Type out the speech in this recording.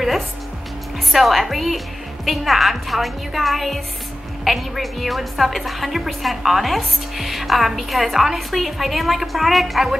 This. So everything that I'm telling you guys, any review and stuff, is 100% honest, because honestly, if I didn't like a product, I would